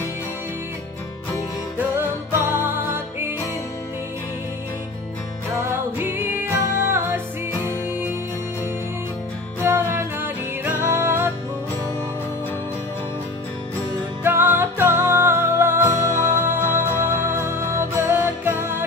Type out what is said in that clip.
Di tempat ini Kau hiasi dengan hadirat-Mu. Bertatalah berkat.